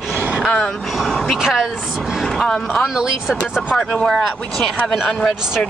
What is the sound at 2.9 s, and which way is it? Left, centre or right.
Speech, centre.